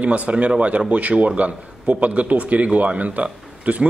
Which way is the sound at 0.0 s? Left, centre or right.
Right.